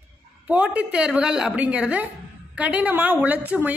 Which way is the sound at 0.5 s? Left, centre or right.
Right.